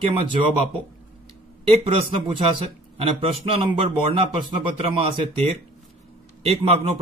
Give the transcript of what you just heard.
વાક્યમાં જવાબ આપો. એક પ્રશ્ન પૂછાશે અને પ્રશ્ન નંબર બોર્ડના પ્રશ્નપત્રમાં હશે 13. 1 માર્કનો.